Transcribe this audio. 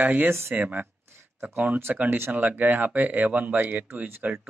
है, ये सेम है। तो कौन सा कंडीशन लग गया यहाँ पे, a1 by a2 equal to।